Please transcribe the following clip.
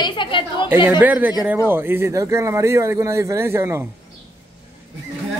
En el verde querés vos. ¿Y si te toca en el amarillo, ¿hay alguna diferencia o no?